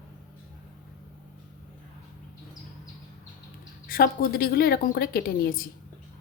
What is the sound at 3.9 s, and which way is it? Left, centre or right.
A woman's voice, left.